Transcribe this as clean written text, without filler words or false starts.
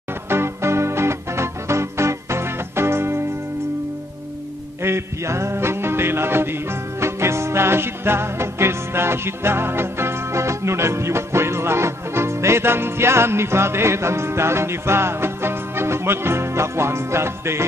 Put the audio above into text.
E piantela di che sta città, che sta città non è più quella dei tanti anni fa, dei tanti anni fa, ma è tutta quanta.